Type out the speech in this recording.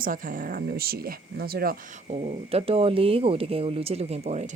စားခံရတာမျိုးရှိတယ်နော်ဆိုတော့ဟိုတော်တော်လေးကိုတကယ်ကိုလူချစ်လူခင်ပေါ်တဲ့။